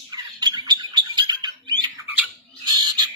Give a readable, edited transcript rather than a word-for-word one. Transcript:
(no speech)